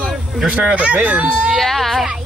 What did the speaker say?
You're staring at the mittens? Yeah.